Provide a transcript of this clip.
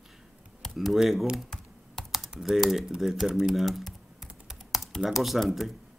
Luego de determinar la constante,